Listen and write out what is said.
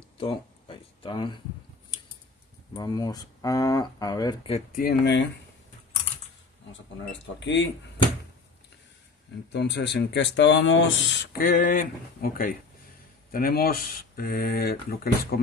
Ahí está. Vamos a ver qué tiene. Vamos a poner esto aquí. Entonces, ¿en qué estábamos? Que, ok. Tenemos lo que les comenté.